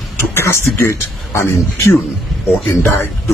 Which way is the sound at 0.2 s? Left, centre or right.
Left.